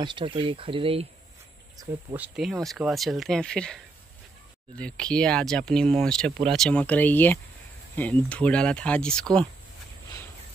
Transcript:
Monster तो ये खड़ी रही, इसको पोछते हैं उसके बाद चलते हैं फिर। तो देखिए आज अपनी मॉन्स्टर पूरा चमक रही है, धो डाला था आज इसको।